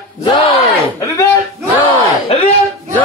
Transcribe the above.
Joy! Hip hip! Joy! Hip hip!